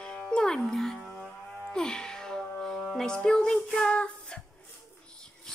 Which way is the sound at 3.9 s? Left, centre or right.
Centre.